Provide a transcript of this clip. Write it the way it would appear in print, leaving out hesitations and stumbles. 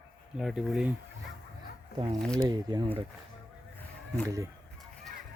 നല്ല അടിപൊളി തണലുള്ള ഏരിയ ആണ് ഇവിടെ, ഉണ്ടല്ലേ.